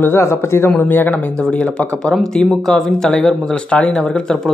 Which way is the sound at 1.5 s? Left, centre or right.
Centre.